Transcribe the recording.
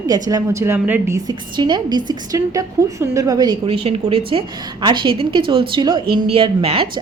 গেছিলাম হচ্ছিল আমরা D16-এ। D16টা খুব সুন্দরভাবে ডেকোরেশন করেছে। আর সেদিনকে চলছিল ইন্ডিয়ার ম্যাচ।